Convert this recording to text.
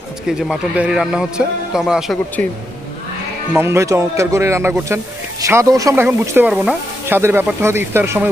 আজকে এই যে মাটন তেহারি রান্না হচ্ছে, তো আমরা আশা করছি মামুন ভাই চমৎকার করে রান্না করছেন। স্বাদ অবশ্য আমরা এখন বুঝতে পারবো না, স্বাদের ব্যাপারটা হয়তো ইফতারের সময়।